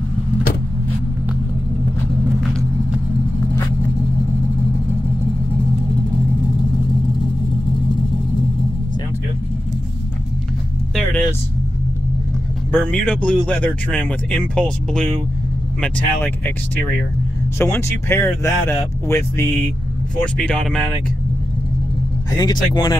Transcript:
Sounds good. There it is. Bermuda blue leather trim with Impulse blue metallic exterior. So once you pair that up with the 4-speed automatic, I think it's like 1 out